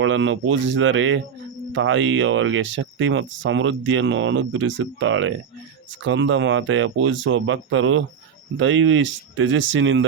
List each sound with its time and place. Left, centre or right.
0.0 s speech: right